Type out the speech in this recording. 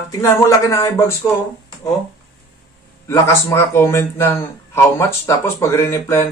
Tingnan mo, laki ng eye bags ko. Oh. Lakas maka-comment ng how much, tapos pag re-replyan.